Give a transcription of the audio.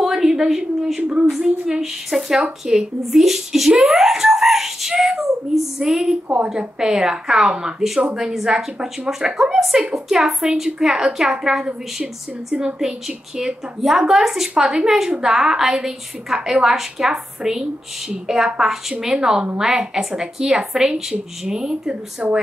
Cores das minhas brusinhas. Isso aqui é o quê? Um vestido. Gente, um vestido! Misericórdia, pera. Calma. Deixa eu organizar aqui pra te mostrar. Como eu sei o que é a frente e o que é atrás do vestido, se não tem etiqueta? E agora vocês podem me ajudar a identificar. Eu acho que a frente é a parte menor, não é? Essa daqui, a frente? Gente do céu,